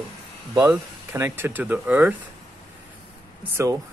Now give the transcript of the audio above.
Bulb connected to the earth. So